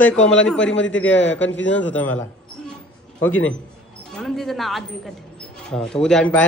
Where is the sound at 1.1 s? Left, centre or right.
Left.